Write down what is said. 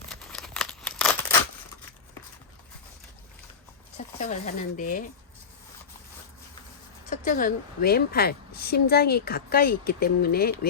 측정을 하는데, 측정은 왼팔 심장이 가까이 있기 때문에.